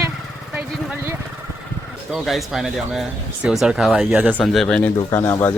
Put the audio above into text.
પછી મળીએ. તો ગાઈસ, ફાઇનલી અમે સેવસળ ખાવા આવી ગયા છે સંજયભાઈની દુકાને આ બાજુ.